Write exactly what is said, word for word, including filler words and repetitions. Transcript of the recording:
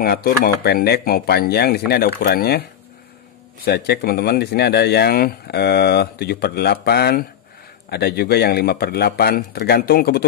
Mengatur mau pendek mau panjang. Di sini ada ukurannya. Bisa cek teman-teman, di sini ada yang eh, tujuh per delapan, ada juga yang lima per delapan, tergantung kebutuhan.